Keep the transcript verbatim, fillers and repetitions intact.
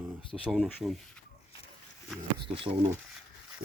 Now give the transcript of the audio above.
Стосовно що, е, стосовно.